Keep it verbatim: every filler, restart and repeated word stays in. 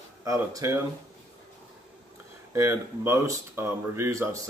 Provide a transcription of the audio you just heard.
out of ten. And most um, reviews I've seen.